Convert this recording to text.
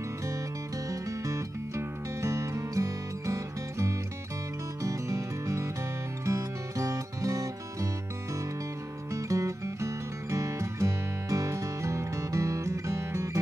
(no speech)